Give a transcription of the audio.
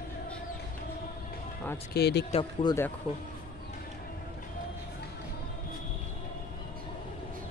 আজকে এদিকটা পুরো দেখো।